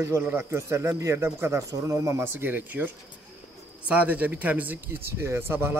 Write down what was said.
Olarak gösterilen bir yerde bu kadar sorun olmaması gerekiyor. Sadece bir temizlik sabahlar.